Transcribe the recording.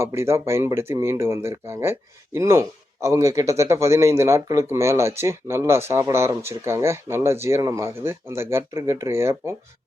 அப்படி தான் பயன்படுத்தி மீண்டு வந்திருக்காங்க. இன்னும் அவங்க கிட்டத்தட்ட 15 நாட்களுக்கு மேலாச்சு. நல்லா சாப்பிட ஆரம்பிச்சிருக்காங்க. நல்லா ஜீரணமாகுது. அந்த கற்று கற்று ஏப்பம்.